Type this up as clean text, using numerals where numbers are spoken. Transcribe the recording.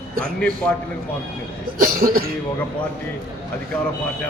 అన్ని పార్టీలకు మా విజ్ఞప్తి. ఇది ఒక పార్టీ అధికార పార్టీ.